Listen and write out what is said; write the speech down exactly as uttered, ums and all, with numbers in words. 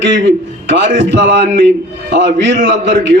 ఖాళీ స్థలాన్ని ఆ వీరులందరికీ.